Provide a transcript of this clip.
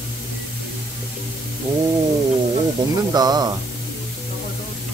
오, 먹는다.